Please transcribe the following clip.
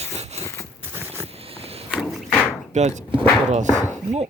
П'ять раз. Ну,